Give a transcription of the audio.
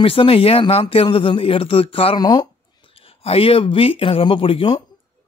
மிஷினை ஏன் நான் தேர்ந்தெடுத்ததுக்கு காரணம், ஐஎஃப்பி எனக்கு ரொம்ப பிடிக்கும்.